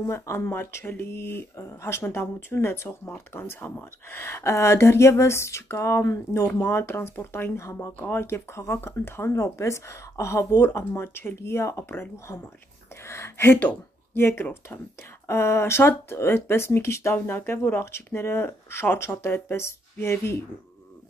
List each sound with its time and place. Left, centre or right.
0.0 s speech: left
17.1 s speech: left